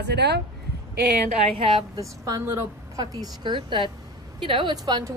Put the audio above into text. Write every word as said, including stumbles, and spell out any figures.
Out. And I have this fun little puffy skirt that, you know, it's fun to